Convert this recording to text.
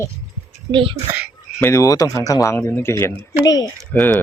นี่ ไม่รู้ต้องหันข้างหลังถึงจะเห็น นี่ เออ